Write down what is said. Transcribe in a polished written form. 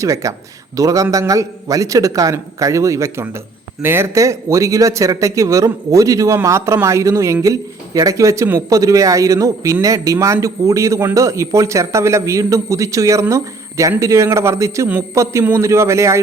വെക്കാം. ദുർഗന്ധങ്ങൾ വലിച്ചെടുക്കാനും കഴിവ് ഇവയ്ക്കുണ്ട്. നേരത്തെ 1 കിലോ ചിരട്ടയ്ക്ക് വെറും 1 രൂപ മാത്രമായിരുന്നു എങ്കിൽ ഇടയ്ക്ക് വെച്ച് 30 രൂപയായിരുന്നു. പിന്നെ ഡിമാൻഡ് കൂടിയത് കൊണ്ട് ഇപ്പോൾ ചിരട്ട വില വീണ്ടും കുതിച്ചുയർന്നു 2 രൂപയും കൂടെ വർദ്ധിച്ച് 33 രൂപ വിലയായി.